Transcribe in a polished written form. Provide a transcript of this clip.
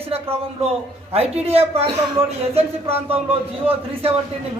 క్రమంలో ఐటీడీఏ ప్రాంతంలోని ఏజెన్సీ ప్రాంతంలో జీవో 370ని.